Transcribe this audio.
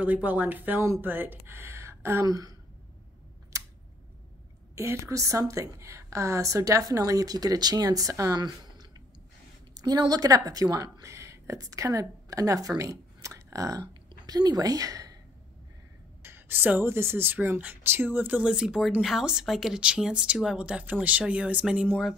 Really well on film, but it was something. So definitely if you get a chance, you know, look it up if you want. That's kind of enough for me. But anyway, so this is room 2 of the Lizzie Borden house. If I get a chance to, I will definitely show you as many more of